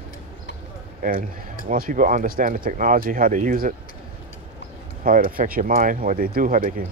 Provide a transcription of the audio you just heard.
And once people understand the technology, how they use it, how it affects your mind, what they do, how they can